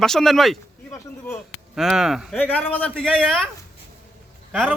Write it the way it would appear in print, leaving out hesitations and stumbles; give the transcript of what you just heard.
বাসন দেন ভাই। কি বাসন দিব? হ্যাঁ। এই গারো বাজার থেকে আইয়া। গারো।